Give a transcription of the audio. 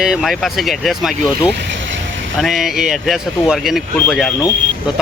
મારી પાસે એક એડ્રેસ માગ્યું હતું અને એ એડ્રેસ હતું ઓર્ગેનિક ફૂડ બજારનું. તો.